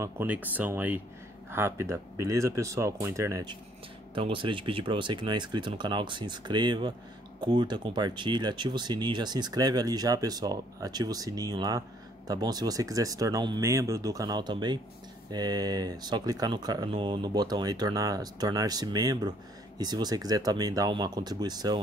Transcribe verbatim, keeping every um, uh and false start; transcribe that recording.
Conexão aí rápida, beleza, pessoal, com a internet. Então gostaria de pedir para você que não é inscrito no canal que se inscreva, curta, compartilha, ativa o sininho, já se inscreve ali já, pessoal, ativa o sininho lá, tá bom? Se você quiser se tornar um membro do canal também, é só clicar no, no, no botão aí, tornar, tornar-se membro. E se você quiser também dar uma contribuição.